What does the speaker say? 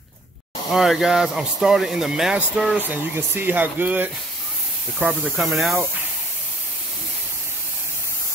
All right, guys, I'm starting in the masters, and you can see how good the carpets are coming out.